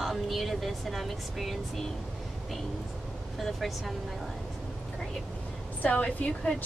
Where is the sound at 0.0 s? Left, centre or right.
Centre.